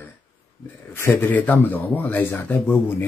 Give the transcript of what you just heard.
Federal တပ်မတော် bo, Laiza တိုက်ပွဲဝင်နေ